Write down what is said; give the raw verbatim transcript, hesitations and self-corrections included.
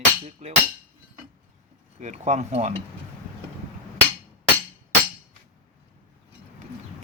สึกเร็ว เกิดความร้อน